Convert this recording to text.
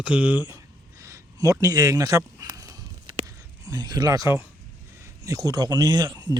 คือ มดนี่เองนะครับ นี่คือรากเขา นี่ขุดออกวันนี้